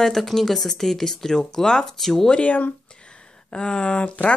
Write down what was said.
Эта книга состоит из трех глав: теория,